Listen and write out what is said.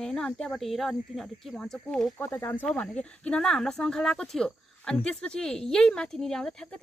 होइन, अनि त्यहाँबाट हेर अनि तिनीहरूले के भन्छ, को हो, कता जान्छ भनेको, किनभने हामीलाई शङ्का लागेको थियो। अनि त्यसपछि यही माथिनिर आउँदा ठ्याक्कै।